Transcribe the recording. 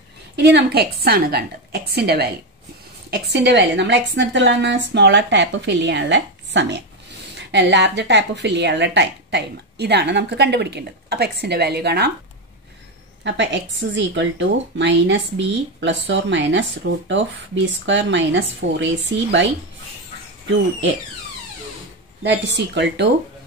ഇനി നമുക്ക് എക്സ് ആണ് കണ്ടത്. എക്സിന്റെ വാല്യൂ നമ്മൾ എക്സ് നിർത്തുള്ളതാണ് smaller tap fill ചെയ്യാനുള്ള സമയം, large tap fill ചെയ്യാനുള്ള ടൈം. ഇതാണ് നമുക്ക് കണ്ടുപിടിക്കേണ്ടത്. അപ്പൊ എക്സിന്റെ വാല്യൂ കാണാം. അപ്പൊ x is equal to minus b plus or minus root of b square minus 4ac by 2a, that is equal to.